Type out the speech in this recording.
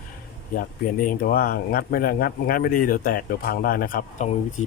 อยากเปลี่ยนเองแต่ว่างัดไม่ได้งัดไม่ดีเดี๋ยวแตกเดี๋ยวพังได้นะครับ ต้องมีวิธี